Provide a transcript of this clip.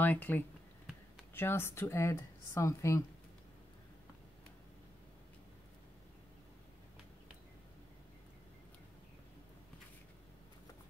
Lightly, just to add something.